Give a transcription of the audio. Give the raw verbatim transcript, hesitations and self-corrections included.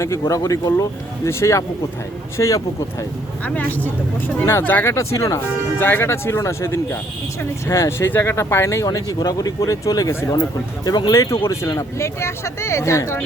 অনেকে ঘোরাঘুরি করলো যে সেই আপু কোথায়, সেই আপু কোথায়। আমি আসছি তো পরশুদিন। না, জায়গাটা ছিল না, জায়গাটা ছিল না সেদিনকা। পিছনে ছিল। হ্যাঁ, সেই জায়গাটা পায় নাই, অনেকেই ঘোরাঘুরি করে চলে গেছিল অনেকক্ষণ এবং লেটও করেছিলেন আপনি। লেটে আসাতে যার কারণে।